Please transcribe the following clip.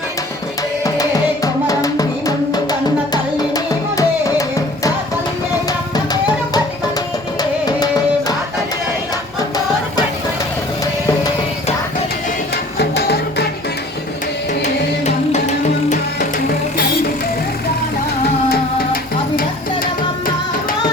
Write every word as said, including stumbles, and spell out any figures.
కొమరం భీముని కన్న తల్లి నీవులే, చాకలి ఐలమ్మ పోరు పటిమ నీదిలే. వందనమమ్మ ఓ తల్లి తెలంగాణ, అభివందనమమ్మ.